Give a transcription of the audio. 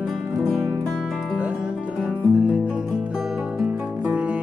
La tua fedeltà.